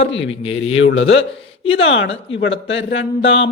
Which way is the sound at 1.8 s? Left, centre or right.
Left.